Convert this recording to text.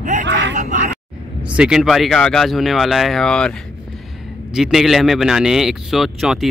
Second पारी का आगाज़ होने वाला है और जीतने के लिए हमें बनाने हैं 134।